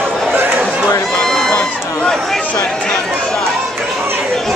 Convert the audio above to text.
He's worried about the punch now. He's trying to time the shot.